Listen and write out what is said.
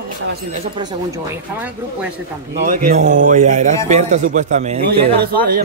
Estaba haciendo eso, pero según yo, ella estaba en el grupo ese también. No, ella era experta supuestamente. No, ella.